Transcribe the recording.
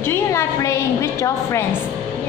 Do you like playing with your friends?